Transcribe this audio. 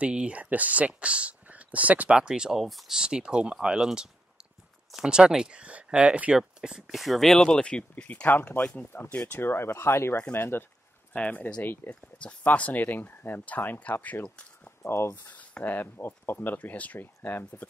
The six batteries of Steepholm Island. And certainly, if you're available, if you can come out and do a tour, I would highly recommend it. It's a fascinating time capsule of military history. The